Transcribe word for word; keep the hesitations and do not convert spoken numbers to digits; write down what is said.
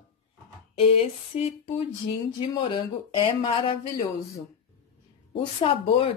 Esse pudim de morango é maravilhoso. O sabor